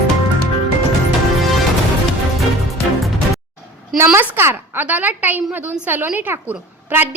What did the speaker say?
नमस्कार, अदालत टाईममधून सलोनी ठाकूर.